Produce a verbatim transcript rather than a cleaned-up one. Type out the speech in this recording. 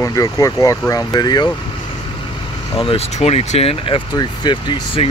Want to do a quick walk around video on this twenty ten F three fifty single.